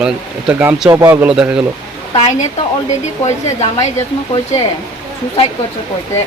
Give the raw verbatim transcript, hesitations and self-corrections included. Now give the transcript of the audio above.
মানে একটা গামছাও পাওয়া গেল, দেখা গেল। তাইনে তো অলরেডি কইছে, জামাই যে সময় কইছে সুসাইড করছে কইছে।